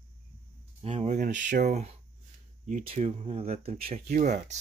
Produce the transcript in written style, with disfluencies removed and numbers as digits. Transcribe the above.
And we're going to show you two, let them check you out.